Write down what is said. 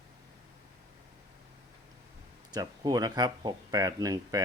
จับคู่นะครับ 68 18